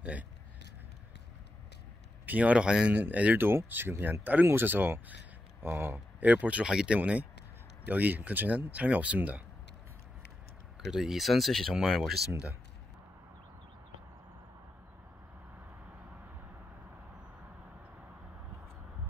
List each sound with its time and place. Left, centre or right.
2.2 s speech: right
2.6 s speech: centre
2.9 s speech: right
3.3 s speech: right
5.9 s speech: right
6.7 s speech: centre
7.9 s speech: right
10.9 s speech: centre